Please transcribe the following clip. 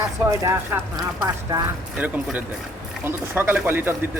6টা, 7টা, 5টা। এরকম করে দেয়। অন্তত সকালে কয় লিটার দিতে?